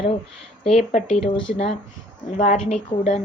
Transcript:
రేపటి రోజున వారిని కూడా.